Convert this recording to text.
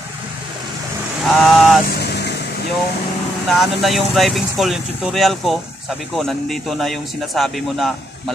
At yung naano na yung driving school, yung tutorial ko, sabi ko nandito na yung sinasabi mo na.